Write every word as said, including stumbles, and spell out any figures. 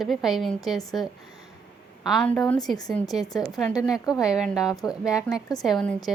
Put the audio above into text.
Five inches, arm down six inches, front neck five and half, back neck seven inches.